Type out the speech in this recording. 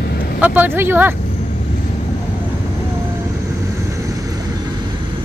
Ở bờ thôi hả?